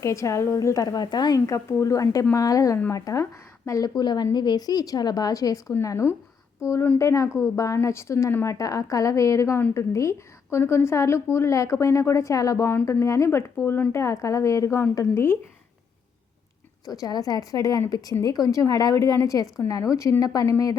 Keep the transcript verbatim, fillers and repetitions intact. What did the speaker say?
Okay, చాలా రోజుల తర్వాత ఇంకా పూలు అంటే మాలలు అనమాట, మల్లెపూలు అవన్నీ వేసి చాలా బాగా చేసుకున్నాను. పూలు ఉంటే నాకు బాగా నచ్చుతుందనమాట, ఆ కళ వేరుగా ఉంటుంది. కొన్ని కొన్నిసార్లు పూలు లేకపోయినా కూడా చాలా బాగుంటుంది కానీ బట్ పూలు ఉంటే ఆ కళ వేరుగా ఉంటుంది. సో చాలా సాటిస్ఫైడ్గా అనిపించింది. కొంచెం హడావిడిగానే చేసుకున్నాను, చిన్న పని మీద.